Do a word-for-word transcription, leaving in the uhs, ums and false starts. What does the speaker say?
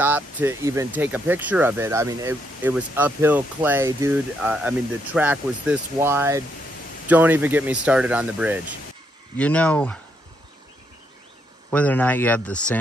To even take a picture of it. I mean, it, it was uphill clay, dude. Uh, I mean, the track was this wide. Don't even get me started on the bridge. You know, whether or not you have the sand.